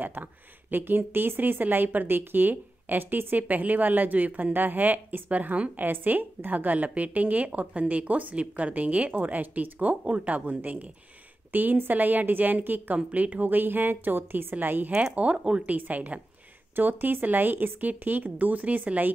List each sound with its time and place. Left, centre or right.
0.0 s speech: right
0.7 s a woman's voice: right
15.1 s speech: right
15.6 s a woman's voice: right
16.7 s a woman's voice: right